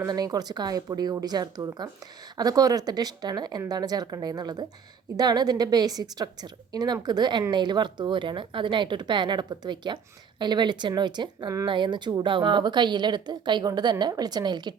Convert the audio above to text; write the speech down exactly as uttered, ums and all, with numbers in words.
വേണമെന്നുണ്ടെങ്കിൽ കുറച്ച് കായപ്പൊടി കൂടി ചേർത്ത് കൊടുക്കാം. അതൊക്കെ ഓരോരുത്തരുടെ ഇഷ്ടമാണ് എന്താണ് ചേർക്കേണ്ടതെന്നുള്ളത്. ഇതാണ് ഇതിന്റെ ബേസിക് സ്ട്രക്ചർ. ഇനി നമുക്കിത് എണ്ണയിൽ വറുത്ത് കോരാണ്. അതിനായിട്ടൊരു പാൻ അടുപ്പത്ത് വയ്ക്കുക. അതിൽ വെളിച്ചെണ്ണ ഒഴിച്ച് നന്നായി ഒന്ന് ചൂടാവും. മാവ് കയ്യിലെടുത്ത് കൈകൊണ്ട് തന്നെ വെളിച്ചെണ്ണയിലേക്ക്.